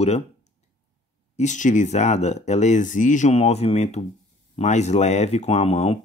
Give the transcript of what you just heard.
Estilizada, ela exige um movimento mais leve com a mão.